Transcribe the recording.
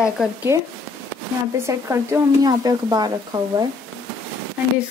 करके यहाँ पे सेट करती हूँ। हम यहाँ पे अखबार रखा हुआ है एंड।